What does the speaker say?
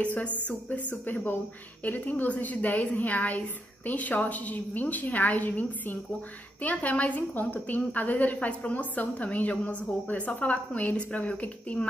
Isso é super, super bom. Ele tem blusas de 10 reais, tem shorts de 20 reais, de 25, tem até mais em conta, tem, às vezes ele faz promoção também de algumas roupas, é só falar com eles pra ver o que que tem.